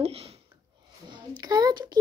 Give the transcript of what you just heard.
Cada.